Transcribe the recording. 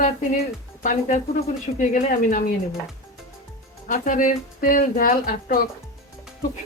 আর চিনির পানিটা পুরোপুরি শুকিয়ে গেলে আমি নামিয়ে নেব। আচারের তেল, ঝাল আর টক খুব।